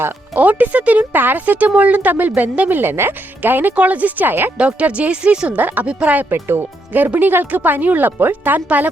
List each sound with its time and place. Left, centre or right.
0.3 s speech: right
4.5 s speech: centre
6.3 s speech: right